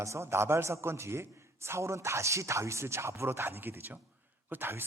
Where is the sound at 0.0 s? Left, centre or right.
Right.